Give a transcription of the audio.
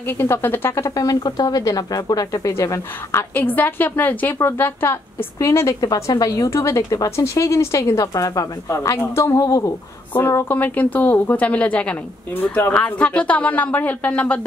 আগে কিন্তু আপনাদের টাকাটা পেমেন্ট করতে হবে, দেন আপনারা প্রোডাক্টটা পেয়ে যাবেন। আর এক্স্যাক্টলি আপনারা যে প্রোডাক্টটা স্ক্রিনে দেখতে পাচ্ছেন বা ইউটিউবে দেখতে পাচ্ছেন সেই জিনিসটাই কিন্তু আপনারা পাবেন, একদম হুবহু, কোনো রকমের কিন্তু গোজামিলের জায়গা নেই। আর থাকলে তো আমার number, helpline number.